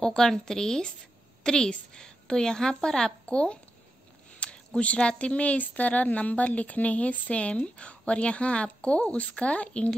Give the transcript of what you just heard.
29, 30। तो यहाँ पर आपको गुजराती में इस तरह नंबर लिखने हैं सेम, और यहाँ आपको उसका।